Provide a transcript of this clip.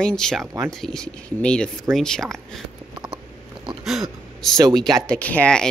Screenshot. Once he made a screenshot. So we got the cat.